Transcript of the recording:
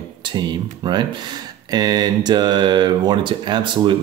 team, right? And wanted to absolutely